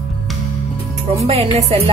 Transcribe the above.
ரொம்ப எண்ணெய் செல்ல.